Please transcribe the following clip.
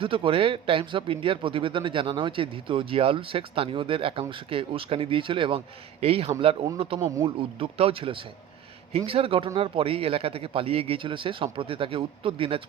উদ্ধৃত করে Times of ইন্ডিয়ার প্রতিবেদনে জানানো হয়েছে, ধৃত জিয়াউল শেখ স্থানীয়দের একাংশকে উস্কানি দিয়েছিল এবং এই হামলার অন্যতম মূল উদ্যোক্তাও ছিল সে। হিংসার ঘটনার পরেই এলাকা থেকে পালিয়ে গিয়েছিল সে। সম্প্রতি তাকে উত্তর দিনাজপুর।